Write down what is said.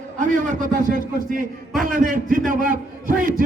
আমি আমার কথা শেষ করছি। বাংলাদেশ জিন্দাবাদ, শহীদ।